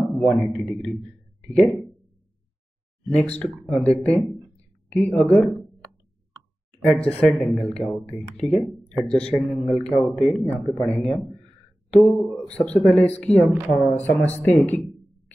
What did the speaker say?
180 degree. ठीक है, next देखते हैं कि अगर एडजेसेंट एंगल क्या होते हैं। ठीक है, एडजेसेंट एंगल क्या होते हैं यहाँ पे पढ़ेंगे हम। तो सबसे पहले इसकी हम समझते हैं कि